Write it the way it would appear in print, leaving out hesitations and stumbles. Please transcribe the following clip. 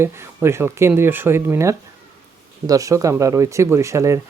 বরিশাল কেন্দ্রীয় শহীদ মিনার। দর্শক, আমরা রয়েছি বরিশালের।